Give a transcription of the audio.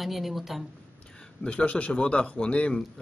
מעניינים אותם? ב-3 השבועות האחרונים.